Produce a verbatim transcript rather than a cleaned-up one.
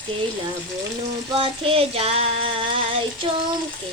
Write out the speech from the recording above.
কেলা বন পথে যায় চমকে।